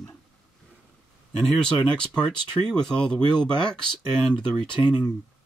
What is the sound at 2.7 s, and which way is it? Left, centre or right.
Speech, centre.